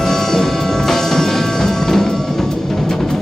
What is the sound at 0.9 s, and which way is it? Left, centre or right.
Music, centre.